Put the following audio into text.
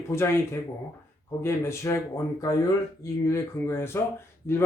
보장이 되고 거기에 매출액 원가율, 이익률에 근거해서 일반